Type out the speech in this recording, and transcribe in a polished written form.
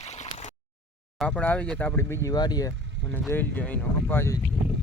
આપણે આવી ગયા તો આપણી બીજી વારીએ અને જોઈ લેજો, એનો કપા જોઈ.